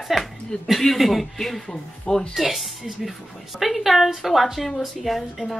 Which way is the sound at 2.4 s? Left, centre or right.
Centre.